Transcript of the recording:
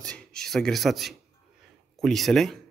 Și să gresați culisele.